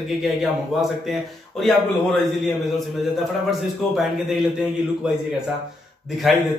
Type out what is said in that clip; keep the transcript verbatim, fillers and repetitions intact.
करके क्या है कि आप मंगवा सकते हैं और ये आपको लाहौर इजीली अमेज़न से मिल जाता है। फटाफट से इसको पहन के देख लेते हैं कि लुक वाइज ये कैसा दिखाई देता है।